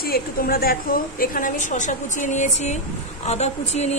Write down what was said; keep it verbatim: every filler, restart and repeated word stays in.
একটু তোমরা দেখো, এখানে আমি শসা কুচিয়ে নিয়েছি, আদা কুচিয়ে নিয়ে।